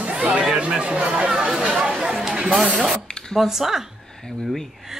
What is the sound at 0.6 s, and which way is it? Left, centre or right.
Speech, right.